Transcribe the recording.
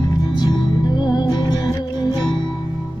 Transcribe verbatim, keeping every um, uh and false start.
छोड़।